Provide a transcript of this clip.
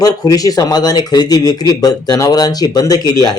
कुरेशी समाजाने खरेदी विक्री जनावरांची बंद केली आहे.